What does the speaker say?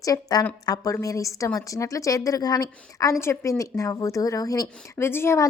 చెప్తాను, అప్పుడు మీరు ఇష్టం వచ్చినట్లు చేద్దరు కానీ అని చెప్పింది నవ్వుతూ రోహిణి. విజయ.